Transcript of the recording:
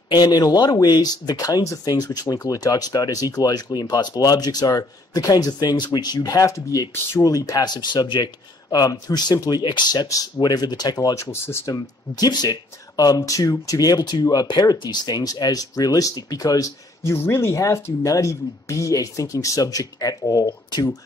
And in a lot of ways, the kinds of things which Linkola talks about as ecologically impossible objects are the kinds of things which you'd have to be a purely passive subject who simply accepts whatever the technological system gives it to be able to parrot these things as realistic, because you really have to not even be a thinking subject at all to